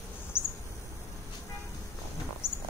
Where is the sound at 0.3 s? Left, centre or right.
Left.